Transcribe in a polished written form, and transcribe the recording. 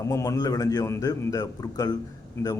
நம்ம மண்ணில் விளைஞ்ச வந்து இந்த புற்கள், இந்த.